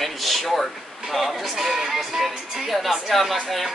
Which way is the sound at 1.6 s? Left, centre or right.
Centre.